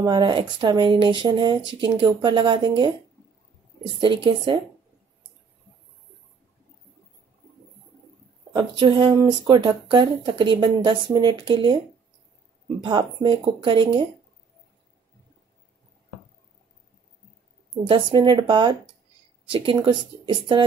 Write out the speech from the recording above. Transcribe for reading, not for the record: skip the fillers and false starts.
हमारा extra marination है chicken के ऊपर लगा देंगे इस तरीके से। अब जो है हम इसको ढककर तकरीबन 10 मिनट के लिए भाप में कुक करेंगे। 10 मिनट बाद चिकन को इस तरह।